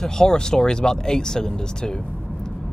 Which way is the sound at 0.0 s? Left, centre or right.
Centre.